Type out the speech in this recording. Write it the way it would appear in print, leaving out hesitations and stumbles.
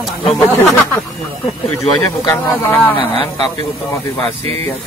Lomba kebun. Tujuannya bukan menang-menangan, tapi untuk motivasi.